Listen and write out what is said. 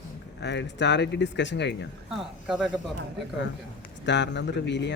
സ്റ്റാറായിട്ട് discussion കഴിഞ്ഞോ? ആ, കഥയൊക്കെ പറഞ്ഞു, ഒക്കെ ഓക്കെ. സ്റ്റാറിനെ ഒന്ന് റിവീൽ ചെയ്യാൻ.